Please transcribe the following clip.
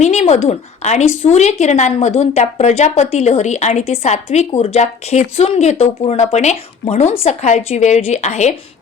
जमिनीमधून आणि सूर्यकिरणांमधून त्या प्रजापती लहरी आणि ती सात्विक ऊर्जा खेचून घेतो पूर्णपणे. म्हणून सकाळची वेळ जी आहे.